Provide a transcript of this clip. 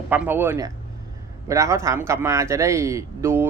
ปั๊ม power เนี่ย เวลาเขาถามกลับมาจะได้ดู